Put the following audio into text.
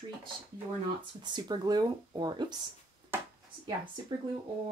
Treat your knots with super glue or, super glue or.